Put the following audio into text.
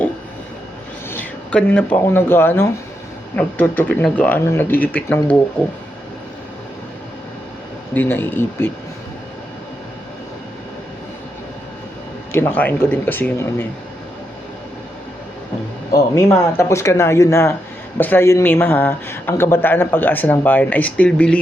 Kanina pa ako nag-ano, nagtutupit, nag-ano, nag-iipit ng buhok ko. Di naiipit. Kinakain ko din kasi yung ano eh. Oh, Mima, tapos ka na, yun na. Basta yun, Mima, ha. Ang kabataan ng pag-asa ng bayan, I still believe.